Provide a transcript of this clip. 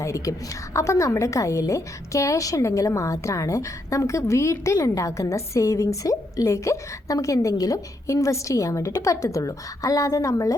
ആയിരിക്കും. അപ്പം നമ്മുടെ കയ്യിൽ ക്യാഷ് ഉണ്ടെങ്കിൽ മാത്രമാണ് നമുക്ക് വീട്ടിലുണ്ടാക്കുന്ന സേവിങ്സിലേക്ക് നമുക്ക് എന്തെങ്കിലും ഇൻവെസ്റ്റ് ചെയ്യാൻ വേണ്ടിയിട്ട് പറ്റത്തുള്ളൂ. അല്ലാതെ നമ്മൾ